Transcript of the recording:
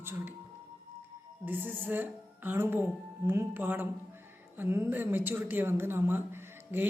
Maturity. This is a அனுபவம், முன் பாடம். அந்த மெச்சூரிட்டியை வந்து நாம் கெயின்.